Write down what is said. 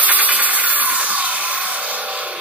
(no speech)